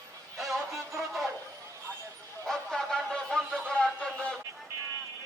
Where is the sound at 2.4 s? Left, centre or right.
Centre.